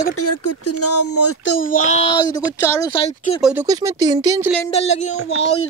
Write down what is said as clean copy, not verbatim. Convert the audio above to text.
देखो यार कितना मस्त, वाह ये देखो चारों साइड से भाई देखो इसमें 3-3 सिलेंडर लगे हैं। वाह ये।